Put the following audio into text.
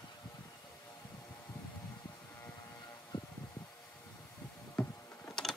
(no speech)